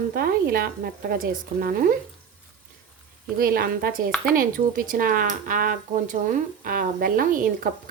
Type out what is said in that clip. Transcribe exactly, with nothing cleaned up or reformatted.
అంతా ఇలా మెత్తగా చేసుకున్నాను. ఇగో ఇలా అంతా చేస్తే నేను చూపించిన ఆ కొంచెం ఆ బెల్లం ఈ కప్పు.